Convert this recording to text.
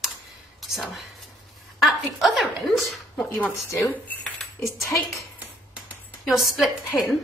So at the other end, what you want to do is take your split pin.